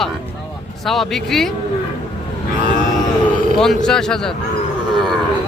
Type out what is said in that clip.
সাওয়া বিক্রি 50,000।